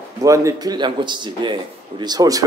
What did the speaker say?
무한리필 양꼬치집. 예, 우리 서울.